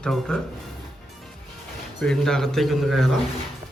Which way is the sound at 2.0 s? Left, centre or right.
Centre.